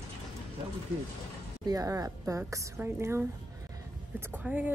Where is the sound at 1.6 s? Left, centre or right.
Centre.